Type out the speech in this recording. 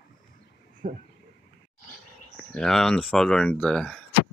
Yeah, on the further end the.